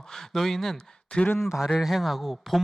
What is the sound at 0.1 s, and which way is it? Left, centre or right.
Speech, centre.